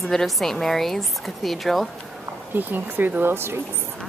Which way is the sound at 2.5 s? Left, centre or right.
Right.